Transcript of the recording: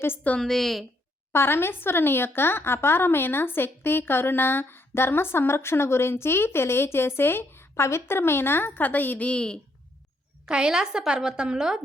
పరమేశ్వరుని యొక్క అపారమైన శక్తి, కరుణ, ధర్మ సంరక్షణ గురించి తెలియచేసే పవిత్రమైన కథ ఇది. కైలాస పర్వతంలో.